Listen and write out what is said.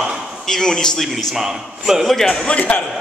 Even when he's sleeping, he's smiling. Look at him, look at him.